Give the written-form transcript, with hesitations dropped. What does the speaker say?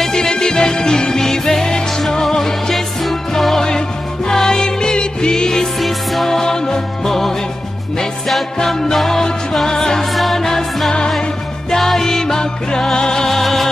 Вети, вети, вети ми вечно ќе сум твој, најмили ти си сонот мој. Не сакам ноќва за нас, знај да има крај.